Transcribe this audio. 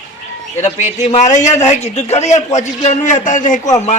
એટલે પેટી મારે યાર નહીં કીધું જ ખરું યાર, 5 રૂપિયાનું અત્યારે નહીં કોઈ.